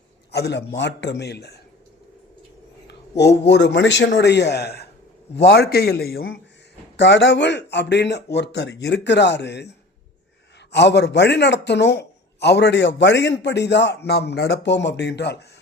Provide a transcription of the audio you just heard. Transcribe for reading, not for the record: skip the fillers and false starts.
அதில் மாற்றமே இல்லை. ஒவ்வொரு மனுஷனுடைய வாழ்க்கையிலையும் கடவுள் அப்படின்னு ஒருத்தர் இருக்கிறாரு. அவர் வழி நடத்தணும், அவருடைய வழியின்படி தான் நாம் நடப்போம் அப்படின்றால்.